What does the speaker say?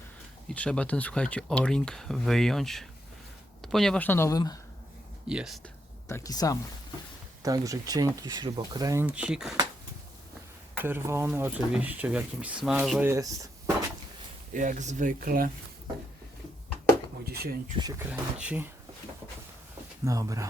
I trzeba ten, słuchajcie, o-ring wyjąć, ponieważ na nowym jest taki sam. Także cienki śrubokręcik czerwony, oczywiście w jakimś smarze jest, jak zwykle. Po 10 się kręci. Dobra.